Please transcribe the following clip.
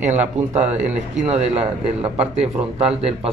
En la punta, en la esquina de la parte frontal del